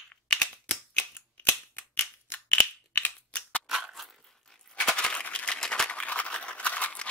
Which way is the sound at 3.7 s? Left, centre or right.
Centre.